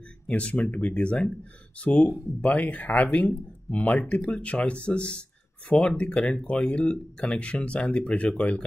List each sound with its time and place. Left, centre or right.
0.3 s speech: centre